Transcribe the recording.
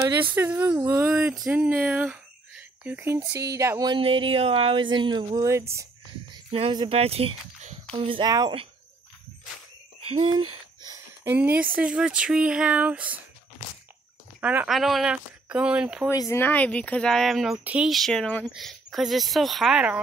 This is the woods in there. You can see that one video I was in the woods and I was out. And this is the tree house. I don't wanna go in poison ivy because I have no t-shirt on because it's so hot out.